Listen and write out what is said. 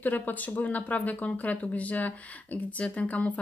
Które potrzebują naprawdę konkretu, gdzie ten kamuflaż.